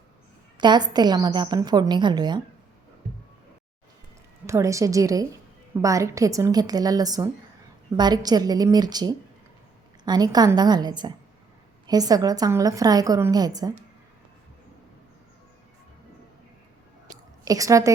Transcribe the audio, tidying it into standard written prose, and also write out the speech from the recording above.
त्याच तेलामध्ये आपण फोडणी घालूया. थोडेसे जिरे, बारीक ठेचून घेतलेला लसूण, बारीक चिरलेली मिरची आणि कांदा घालायचा आहे. हे सगळं चांगलं फ्राय करून घ्यायचं. एक्स्ट्रा तेल.